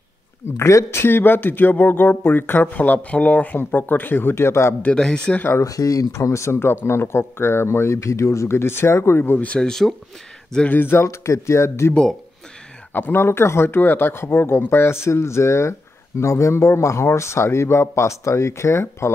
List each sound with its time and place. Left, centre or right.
0.6 s speech: left
0.8 s speech: left
4.9 s speech: centre
5.6 s speech: left
9.6 s speech: centre
10.6 s speech: left
11.9 s speech: centre
12.9 s speech: left